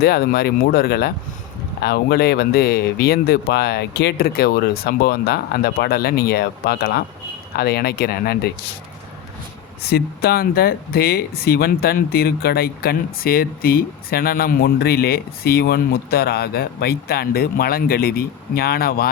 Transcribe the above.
அது மாதிரி மூடர்களை உங்களே வந்து வியந்து கேட்டிருக்க ஒரு சம்பவம் தான் அந்த பாடலை நீங்கள் பார்க்கலாம். அதை இணைக்கிறேன். நன்றி. சித்தாந்த தே சிவன் தன் திருக்கடைக்கண் சேர்த்தி செனனம் ஒன்றிலே சீவன் முத்தராக வைத்தாண்டு மலங்கழுவி ஞான.